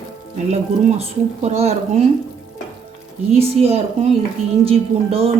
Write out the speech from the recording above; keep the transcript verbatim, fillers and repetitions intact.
நல்லா குருமா சூப்பராக இருக்கும், ஈஸியாக இருக்கும். இதுக்கு இஞ்சி பூண்டோ.